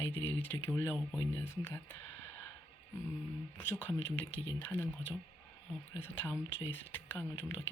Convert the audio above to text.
아이들이 의지력이 올라오고 있는 순간 부족함을 좀 느끼긴 하는 거죠. 그래서 다음 주에 있을 특강을 좀 더.